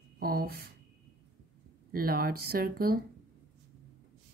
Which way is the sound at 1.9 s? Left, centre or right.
Right.